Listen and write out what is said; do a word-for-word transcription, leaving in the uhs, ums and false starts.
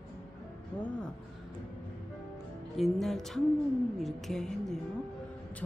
와, 옛날 창문 이렇게 했네요.